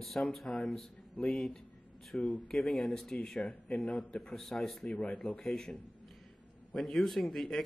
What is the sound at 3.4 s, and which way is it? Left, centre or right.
Speech, left.